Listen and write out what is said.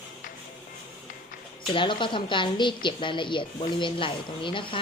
เสร็จแล้วเราก็ทำการรีดเก็บรายละเอียดบริเวณไหล่ตรงนี้นะคะ